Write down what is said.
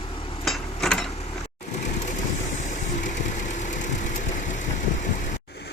(no speech)